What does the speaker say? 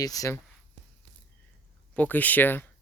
Поки ще.